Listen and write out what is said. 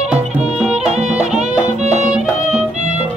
(no speech)